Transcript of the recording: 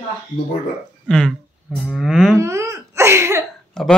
ഒന്ന് പോയിട്ട്. അപ്പൊ.